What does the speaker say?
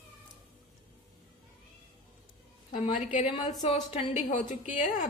हमारी caramel sauce ठंडी हो चुकी है। अब